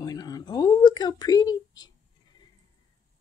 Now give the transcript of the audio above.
Going on. Oh, look how pretty.